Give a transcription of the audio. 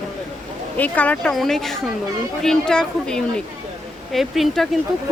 এই কালারটা অনেক সুন্দর এবং প্রিন্টটা খুব ইউনিক। এই প্রিন্টটা কিন্তু।